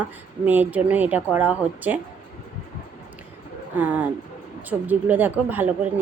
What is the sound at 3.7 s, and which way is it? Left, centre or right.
Speech, centre.